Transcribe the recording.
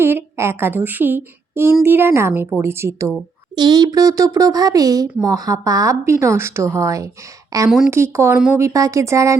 একাদশী ইন্দিরা নামে পরিচিত। এই ব্রত প্রভাবে মহাপাপ বিনষ্ট হয়, এমনকি কর্মবিপাকে যারা।